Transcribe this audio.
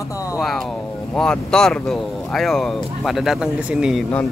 Wow, motor tuh. Ayo pada datang ke sini nonton.